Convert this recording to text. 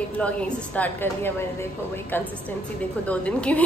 Vlog यहीं से start कर दिया मैंने, देखो भाई कंसिस्टेंसी देखो 2 दिन की।